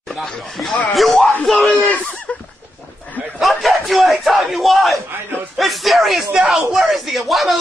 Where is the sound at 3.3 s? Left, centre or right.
Centre.